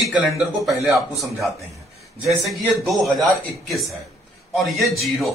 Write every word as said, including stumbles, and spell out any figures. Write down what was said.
Calendar को पहले आपको समझाते हैं। जैसे कि ये दो हज़ार इक्कीस है और ये जीरो।